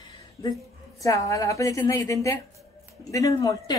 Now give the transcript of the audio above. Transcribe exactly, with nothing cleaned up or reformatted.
ഇത് ചാള. അപ്പൊ ചേച്ചി എന്നാ ഇതിന്റെ ഇതിന് മുട്ട.